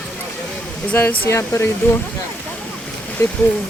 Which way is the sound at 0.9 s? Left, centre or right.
Left.